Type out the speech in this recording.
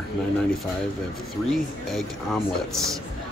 $9.95. They have 3 egg omelets.